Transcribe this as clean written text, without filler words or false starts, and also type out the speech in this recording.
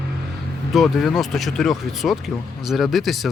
До 94% зарядитися.